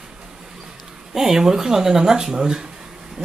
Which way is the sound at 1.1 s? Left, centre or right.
Centre.